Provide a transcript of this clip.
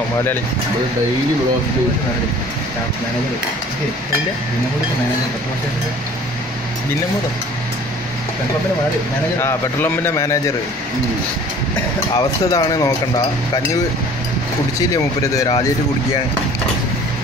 Malayali. Daily manager. ആ, petrol പമ്പിന്റെ manager. അവസ്ഥ ഇതാണ്, നോക്കണ്ട. കഞ്ഞി കുടിച്ചില്ല മൂപ്പര് ഇതുവരെ, ആദ്യമായിട്ട് കുടിക്കുകയാണ്.